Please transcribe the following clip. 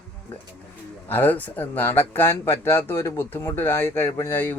അത് നടക്കാൻ പറ്റാത്ത ഒരു ബുദ്ധിമുട്ടിലായി കഴിയുമ്പോൾ ഈ.